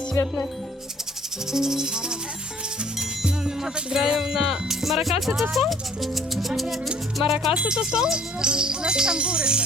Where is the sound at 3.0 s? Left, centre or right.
Right.